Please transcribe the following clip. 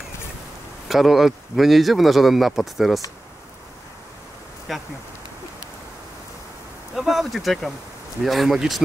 Karol, ale my nie idziemy na żaden napad teraz. Jak nie? Ja w aucie czekam. Mijamy magiczny.